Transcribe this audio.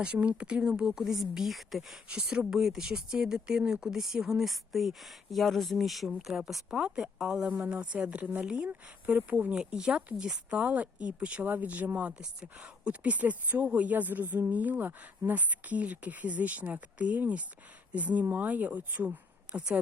Що мені потрібно було кудись бігти, щось робити, щось з цією дитиною кудись його нести. Я розумію, що йому треба поспати, але в мене оцей адреналін переповнює. І я тоді стала і почала віджиматися. От після цього я зрозуміла, наскільки фізична активність знімає оцей.